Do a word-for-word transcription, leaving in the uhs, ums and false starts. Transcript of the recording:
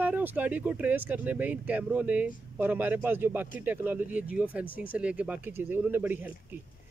उस गाड़ी को ट्रेस करने में इन कैमरों ने और हमारे पास जो बाकी टेक्नोलॉजी है, जियो फेंसिंग से लेके बाकी चीज़ें, उन्होंने बड़ी हेल्प की।